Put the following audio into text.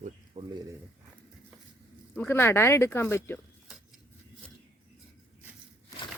നമുക്ക് നടാനെടുക്കാൻ പറ്റും.